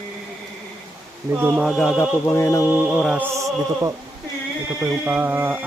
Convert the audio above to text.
Medyo maaga po ngayon ng oras dito po. Ito po yung pa.